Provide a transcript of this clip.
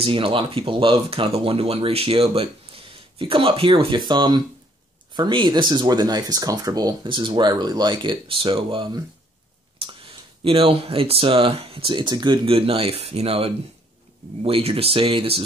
And a lot of people love kind of the 1-to-1 ratio, but if you come up here with your thumb, for me, this is where the knife is comfortable. This is where I really like it. So, you know, it's a good knife. You know, I'd wager to say this is